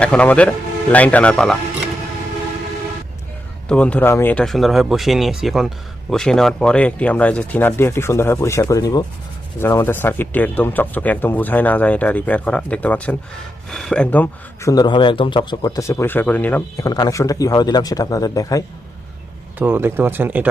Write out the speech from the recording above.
এখন আমাদের লাইন টানার পালা। তো বন্ধুরা, আমি এটা সুন্দরভাবে বসিয়ে নিয়েছি। এখন বসিয়ে নেওয়ার পরে একটি আমরা এই যে থিনার দিয়ে একটি সুন্দরভাবে পরিষ্কার করে নিব, যেন আমাদের সার্কিটটি একদম চকচকে, একদম বোঝাই না যায় এটা রিপেয়ার করা। দেখতে পাচ্ছেন একদম সুন্দরভাবে একদম চকচক করতেছে, পরিষ্কার করে নিলাম। এখন কানেকশনটা কীভাবে দিলাম সেটা আপনাদের দেখাই। তো দেখতে পাচ্ছেন এটা।